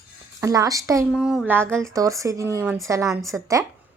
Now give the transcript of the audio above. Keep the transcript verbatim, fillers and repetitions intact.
Last time ವ್ಲಾಗಲ್ಲಿ ತೋರಿಸಿದ್ದೀನಿ ಒಂದು ಸಲ ಅನಿಸುತ್ತೆ.